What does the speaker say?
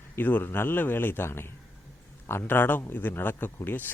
இது ஒரு நல்ல வேலை தானே. அன்றாடம் இது நடக்கக்கூடிய.